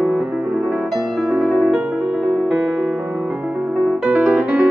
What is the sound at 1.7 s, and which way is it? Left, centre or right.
Music, centre.